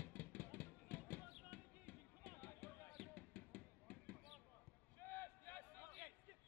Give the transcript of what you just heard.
That's the result of us not engaging. Come on. Shift! Yes,